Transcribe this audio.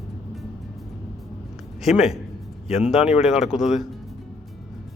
ഹിമേ, എന്താണ് ഇവിടെ നടക്കുന്നത്?